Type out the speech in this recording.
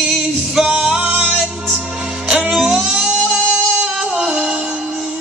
Fight and war.